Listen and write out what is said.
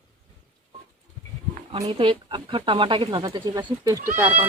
आणि इथे एक अख्खा टमाटा घेतला होता, त्याची अशी पेस्ट तयार करून.